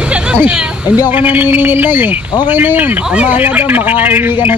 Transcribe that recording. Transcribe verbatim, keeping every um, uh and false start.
Ay, hindi ako naniningil na eh. Okay na yun. Ang mahalaga, makauwi ka na.